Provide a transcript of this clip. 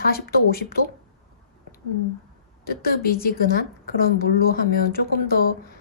40도, 50도? 뜨뜻미지근한 그런 물로 하면 조금 더